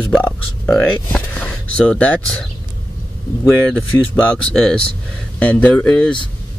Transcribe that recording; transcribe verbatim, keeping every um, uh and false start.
Box. All right, so that's where the fuse box is, and there is.